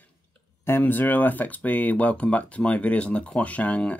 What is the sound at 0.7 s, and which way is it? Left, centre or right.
Speech, left.